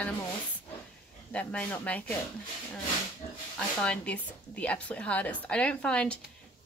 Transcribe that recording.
Animals that may not make it. I find this the absolute hardest. I don't find